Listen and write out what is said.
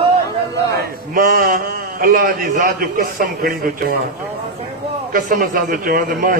مان الله جي ذات جو قسم کڻي ٿو چوان، قسم سان ٿو چوان ته مان.